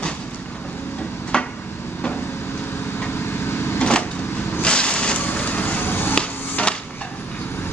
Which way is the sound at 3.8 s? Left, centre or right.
Left.